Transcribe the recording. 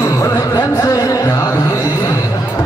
बोलो प्रेम से। राधे।